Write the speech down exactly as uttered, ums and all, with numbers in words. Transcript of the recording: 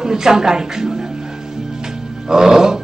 Օգնության կարիքն ունեմ։ Հա։